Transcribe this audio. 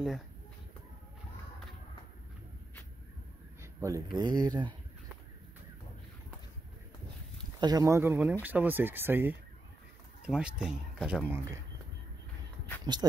Oliveira. Cajamanga eu não vou nem mostrar pra vocês, que isso aí que mais tem, cajamanga. Mas tá.